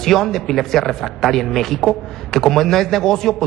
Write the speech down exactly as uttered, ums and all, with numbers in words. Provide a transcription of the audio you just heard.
De epilepsia refractaria en México, que como no es negocio, pues